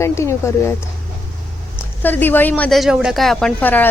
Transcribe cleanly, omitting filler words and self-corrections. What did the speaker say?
Continue करूयात. तर दिवाळीमध्ये जेवढं काय आपण फराळ.